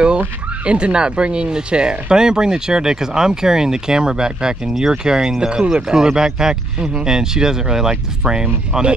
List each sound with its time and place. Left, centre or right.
0.7 s speech: right